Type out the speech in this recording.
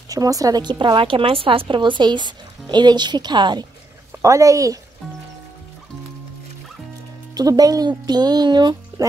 Deixa eu mostrar daqui pra lá que é mais fácil pra vocês identificarem. Olha aí. Tudo bem limpinho, né?